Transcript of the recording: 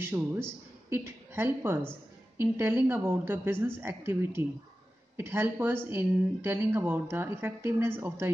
Ratios, it helps us in telling about the business activity. It helps us in telling about the effectiveness of the